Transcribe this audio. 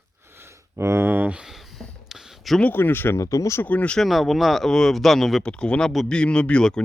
Чому конюшина? Тому що конюшина, вона в даному випадку, вона іменно біла.